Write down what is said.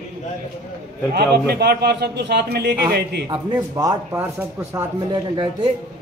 फिर क्या हुआ? आप अपने वार्ड पार्षद को साथ में लेके गए थे? अपने वार्ड पार्षद को साथ में लेकर गए थे।